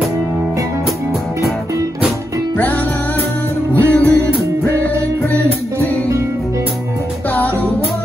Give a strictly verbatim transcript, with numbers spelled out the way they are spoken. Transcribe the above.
Brown-eyed women and red grenadine. Bottle.